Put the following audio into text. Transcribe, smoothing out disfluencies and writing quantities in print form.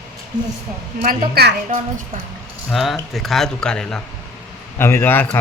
મસ્ત. મને તો કારેલાનું જ ભાવે. હા, તે ખા તું કારેલા, અમે તો આ ખા.